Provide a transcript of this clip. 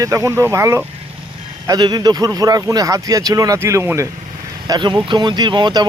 তখন তো ভালো। এতদিন তো ফুরফুরার কোনো হাতিয়ার ছিল না তৃণমূলে, এখন মুখ্যমন্ত্রী মমতা।